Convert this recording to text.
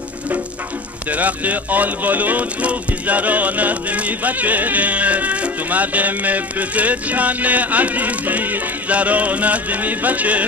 درخت آلبالو تو زران از می بچه، تو مردم پسه چند عزیزی زران از می بچه.